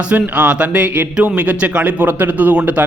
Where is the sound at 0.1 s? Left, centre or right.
Centre.